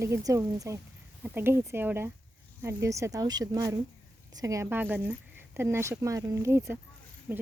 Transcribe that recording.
लगेच जळून जाईल. आता घ्यायचं एवढ्या 8 दिवसात औषध मारून सगळ्या बागांना तणनाशक मारून घ्यायचं. म्हणजे.